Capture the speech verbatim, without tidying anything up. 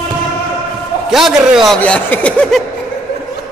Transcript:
क्या कर रहे हो आप यार?